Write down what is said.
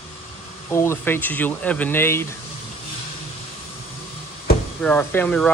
All the features you'll ever need. We are a family-run